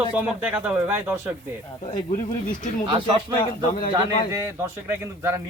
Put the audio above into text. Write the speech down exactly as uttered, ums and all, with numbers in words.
চমক দেখাতে হবে ভাই দর্শকদের। তো এই গুড়ি গুড়ি বৃষ্টির মধ্যে আর সবসময় কিন্তু জানে যে দর্শকরা কিন্তু যারা।